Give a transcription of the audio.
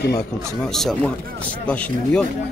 كما راكم تسمعوا ساموه 16 مليون.